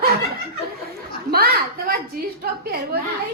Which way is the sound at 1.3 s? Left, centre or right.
Right.